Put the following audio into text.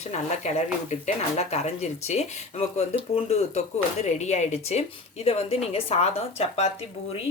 நல்லா கிளறி விட்டுக்கிட்டே நல்லா கரைஞ்சிருச்சு. நமக்கு வந்து பூண்டு தொக்கு வந்து ரெடி ஆயிடுச்சு. இதை வந்து நீங்கள் சாதம், சப்பாத்தி, பூரி,